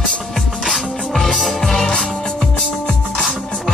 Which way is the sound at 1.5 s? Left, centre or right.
Left.